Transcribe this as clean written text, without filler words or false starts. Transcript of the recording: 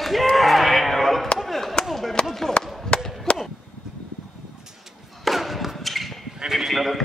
Yeah! Come here, come on, baby, let's go. Come on. 15.